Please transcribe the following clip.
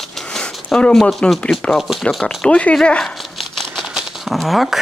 Ароматную приправу для картофеля. Так.